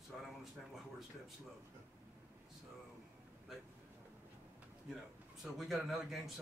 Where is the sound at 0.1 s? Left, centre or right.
Centre.